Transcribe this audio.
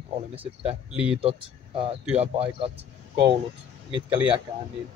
Oli ne sitten liitot, työpaikat, koulut, mitkä liekään, niin.